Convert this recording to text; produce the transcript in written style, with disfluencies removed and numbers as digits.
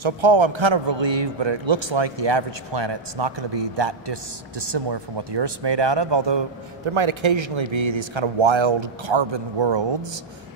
So, Paul, I'm kind of relieved, but it looks like the average planet's not going to be that dissimilar from what the Earth's made out of, although there might occasionally be these kind of wild carbon worlds.